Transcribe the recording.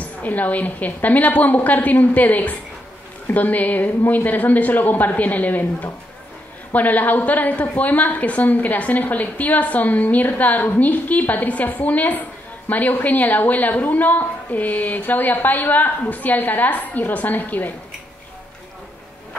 En la ONG. También la pueden buscar, tiene un TEDx, donde es muy interesante, yo lo compartí en el evento. Bueno, las autoras de estos poemas, que son creaciones colectivas, son Mirta Rusniski, Patricia Funes, María Eugenia la Abuela Bruno, Claudia Paiva, Lucía Alcaraz y Rosana Esquivel.